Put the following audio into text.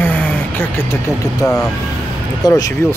Как это? Ну, короче, Вилл.